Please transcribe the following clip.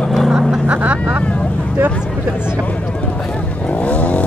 Det var sgu da sjovt.